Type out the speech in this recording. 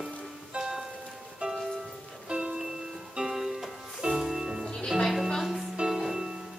Do you need microphones?